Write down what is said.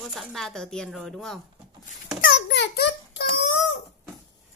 Có sẵn 3 tờ tiền rồi đúng không?